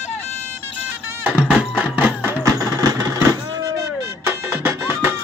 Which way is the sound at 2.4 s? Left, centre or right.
Right.